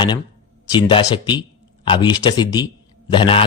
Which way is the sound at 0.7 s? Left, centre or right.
Centre.